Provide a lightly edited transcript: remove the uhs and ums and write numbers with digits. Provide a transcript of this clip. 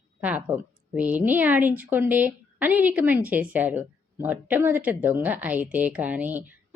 పాపం వీడిని ఆడించుకోండి అని రికమెండ్ చేశారు. మొట్టమొదట దొంగ అయితే కానీ.